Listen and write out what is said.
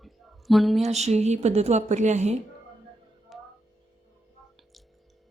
म्हणून मी अशी ही पद्धत वापरली आहे.